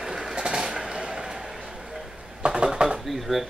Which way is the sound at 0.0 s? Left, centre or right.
Centre.